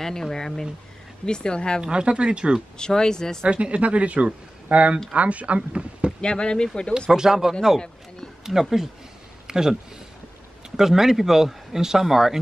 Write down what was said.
Anywhere. I mean, we still have No, it's not really true. choices. It's not really true. I'm Yeah, but I mean for those people For example, no. who doesn't have any. No, please listen. Because many people in Samar, in